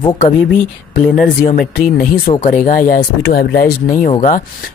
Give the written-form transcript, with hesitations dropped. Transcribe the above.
वो कभी भी प्लेनर जियोमेट्री नहीं शो करेगा या sp2 hybridised नहीं होगा।